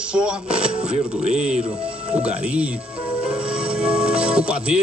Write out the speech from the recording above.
Forma. O verdureiro, o gari, o padeiro.